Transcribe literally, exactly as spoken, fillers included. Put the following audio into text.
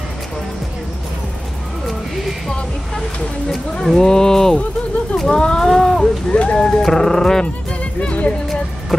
Wow. Wow. Keren.